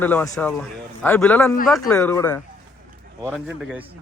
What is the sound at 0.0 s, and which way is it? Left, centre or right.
A man's voice, centre.